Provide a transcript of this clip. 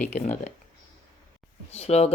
ശ്ലോകം.